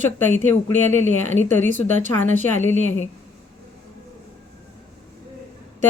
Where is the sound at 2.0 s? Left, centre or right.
Right.